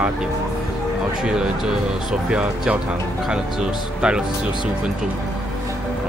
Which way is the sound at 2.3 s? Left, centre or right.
Centre.